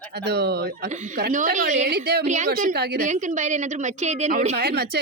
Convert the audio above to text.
ಅದು correct ನೋಡಿ. ಆಗಿ ಅವ್ಳು ಹೇಳಿದ್ದೆ 3 ವರ್ಷಕ್ಕಾಗಿದೆ. ಪ್ರಿಯಾಂಕನ್ ಬಾಯಲ್ಲಿ ಏನಾದ್ರು ಮಚ್ಚೆ ಇದೆ ನೋಡಿ. ಅವಳ ಬಾಯಲ್ಲಿ ಮಚ್ಚೆ.